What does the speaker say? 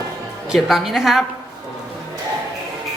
เขียนตามนี้นะครับ